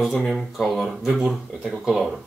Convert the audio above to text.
Rozumiem kolor, wybór tego koloru.